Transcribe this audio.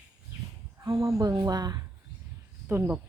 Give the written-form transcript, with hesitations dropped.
เฮามาเบิ่งว่า ต้นบัก